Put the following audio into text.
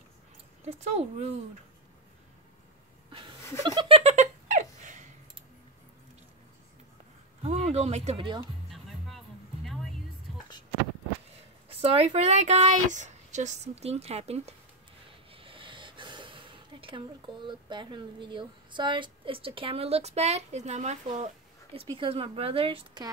That's so rude. I'm gonna go make the video. Not my problem. Now I use Sorry for that, guys. Just something happened. That camera's gonna look bad in the video. Sorry if the camera looks bad. It's not my fault. It's because my brother's camera.